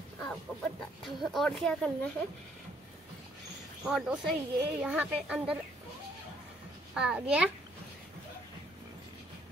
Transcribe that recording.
आपको बताता हूँ और क्या करना है। और दोस्तों ये यहाँ पे अंदर आ गया।